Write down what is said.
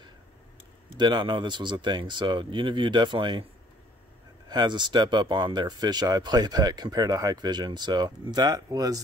Did not know this was a thing. So Uniview definitely has a step up on their fisheye playback compared to Hikvision. So that was